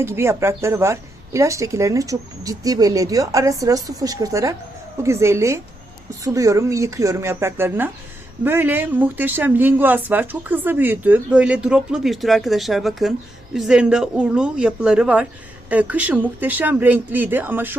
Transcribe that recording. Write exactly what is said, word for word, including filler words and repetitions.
Gibi yaprakları var. İlaç lekelerini çok ciddi belli ediyor. Ara sıra su fışkırtarak bu güzelliği suluyorum, yıkıyorum yapraklarını. Böyle muhteşem linguas var. Çok hızlı büyüdü. Böyle droplu bir tür arkadaşlar, bakın. Üzerinde urlu yapıları var. Kışın muhteşem renkliydi ama şu